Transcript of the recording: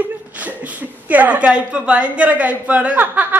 കയ്പ് ഭയങ്കര കയ്പാണ്.